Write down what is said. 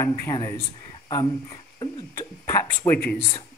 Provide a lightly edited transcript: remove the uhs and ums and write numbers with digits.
Pianos, Paps wedges.